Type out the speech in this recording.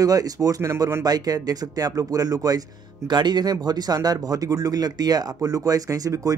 Sports में number 1 bike है। देख सकते हैं आप लोग पूरा लुक वाइज गाड़ी देखने में बहुत ही शानदार, बहुत ही गुड लुकिंग लगती है। आपको लुक वाइज कहीं से भी कोई।